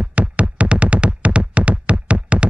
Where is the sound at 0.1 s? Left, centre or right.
Right.